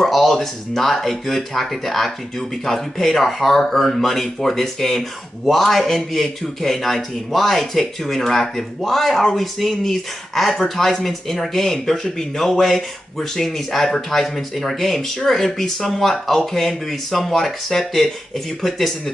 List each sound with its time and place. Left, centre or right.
0.0 s a man's voice: centre